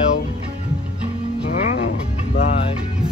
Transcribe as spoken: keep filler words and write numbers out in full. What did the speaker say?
Bye.